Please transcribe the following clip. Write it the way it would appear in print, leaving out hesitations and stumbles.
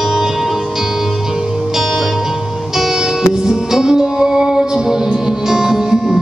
Is the good Lord's willing?